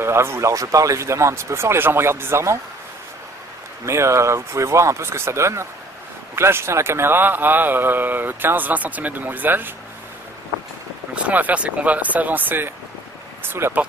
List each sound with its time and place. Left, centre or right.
0.0 s speech: right
3.8 s a man's voice: right
11.2 s a man's voice: right